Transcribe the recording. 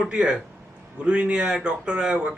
मोठी आहे, गृहिणी आहे, डॉक्टर आहे.